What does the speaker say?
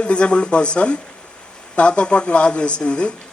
Disabled person, నాతో పాటు లా చేసింది.